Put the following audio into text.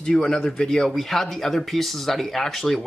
Do another video. We had the other pieces that he actually